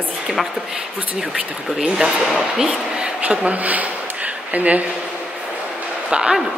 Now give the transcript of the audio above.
Was ich gemacht habe, ich wusste nicht, ob ich darüber reden darf oder auch nicht. Schaut mal, eine Bahn.